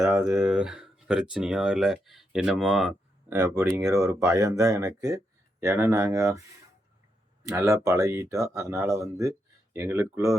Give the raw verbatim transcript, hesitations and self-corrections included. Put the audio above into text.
ஏதாவது பிரச்சனையோ இல்லை என்னமோ அப்படிங்கிற ஒரு பயம்தான் எனக்கு. ஏன்னா நாங்கள் நல்லா பழகிட்டோம். அதனால் வந்து எங்களுக்குள்ளே.